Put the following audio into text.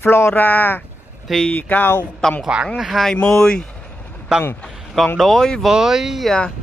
Flora thì cao tầm khoảng 20 tầng. Còn đối với